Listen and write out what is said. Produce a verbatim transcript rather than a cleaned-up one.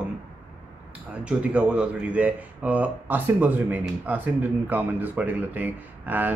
Uh, Jyotika was already there. Uh, Asin was remaining. Asin didn't come in this particular thing, and.